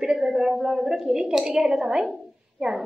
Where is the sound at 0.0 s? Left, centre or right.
Centre.